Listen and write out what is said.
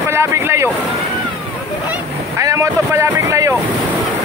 Palabig layo. Ay na mo to palabig layo.